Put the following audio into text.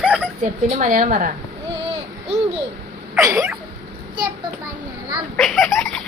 സ്റ്റെപ്പിന് മലയാളം പറ. English. Step പന്നളം.